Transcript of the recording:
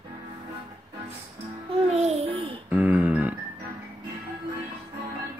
Me.